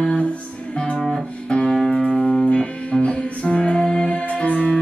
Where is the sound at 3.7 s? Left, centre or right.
Left.